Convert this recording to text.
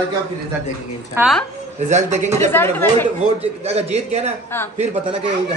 क्या फिर रिजल्ट देखेंगे इंशाअल्लाह। हाँ? रिजल्ट देखेंगे जब मेरा वोट अगर जीत गया ना, फिर पता ना कि।